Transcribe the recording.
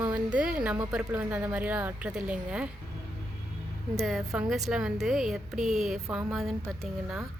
வந்து நம்ம பருப்பில் வந்து அந்த மாதிரிலாம் ஆட்டுறது இல்லைங்க. இந்த ஃபங்கஸ்லாம் வந்து எப்படி ஃபார்ம் ஆகுதுன்னு பார்த்தீங்கன்னா,